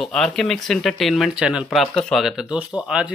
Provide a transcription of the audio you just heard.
तो RK mix entertainment channel पर आपका स्वागत है। दोस्तों आज।